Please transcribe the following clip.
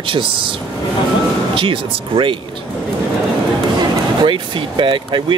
Which is, geez, it's great. Great feedback. I really